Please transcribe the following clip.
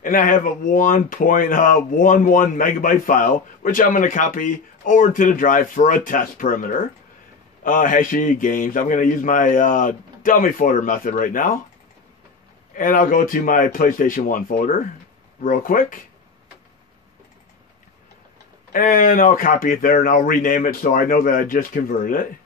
And I have a 1.11 megabyte file, which I'm going to copy over to the drive for a test perimeter. Hakchi Games. I'm going to use my dummy folder method right now. And I'll go to my PlayStation 1 folder real quick. And I'll copy it there and I'll rename it so I know that I just converted it.